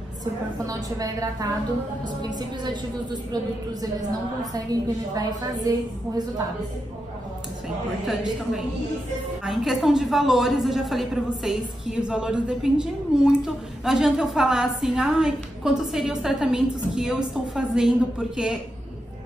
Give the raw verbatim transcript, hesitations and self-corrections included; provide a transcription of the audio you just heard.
Se o corpo não estiver hidratado, os princípios ativos dos produtos eles não conseguem penetrar e fazer o resultado. Isso é importante também. Ah, em questão de valores, eu já falei pra vocês que os valores dependem muito. Não adianta eu falar assim, ai, quantos seriam os tratamentos que eu estou fazendo, porque